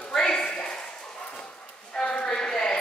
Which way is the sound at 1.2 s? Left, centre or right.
Left.